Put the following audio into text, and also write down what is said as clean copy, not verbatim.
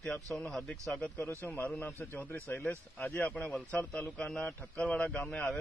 આપ સૌનું હાર્દિક સ્વાગત કરું છું. મારું નામ છે ચૌધરી શૈલેષ. આજે આપણે વલસાડ તાલુકાના ઠક્કરવાડા ગામે આવેલ.